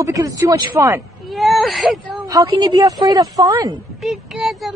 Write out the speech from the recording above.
Because it's too much fun. Yeah. How can you be afraid of fun? Because.